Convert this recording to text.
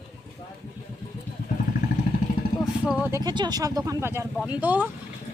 উফ, দেখেছো সব দোকান বাজার বন্ধ।